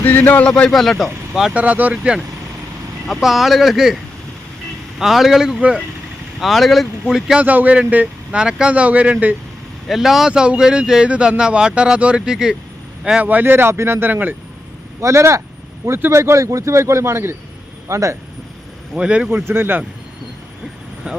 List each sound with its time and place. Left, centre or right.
0.0 s speech: left
0.4 s a man's voice: centre
1.5 s a man's voice: right
3.1 s speech: centre
6.4 s speech: centre
7.3 s a man's voice: right
9.9 s speech: centre
13.2 s a man's voice: right
15.0 s a man's voice: right
18.9 s speech: centre
19.5 s a man's voice: right
21.0 s speech: centre